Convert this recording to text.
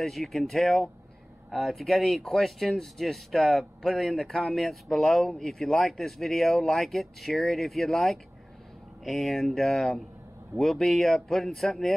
As you can tell. If you got any questions, just put it in the comments below. If you like this video, like it, share it if you'd like. And we'll be putting something